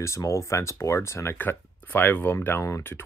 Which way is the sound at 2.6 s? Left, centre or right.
Left.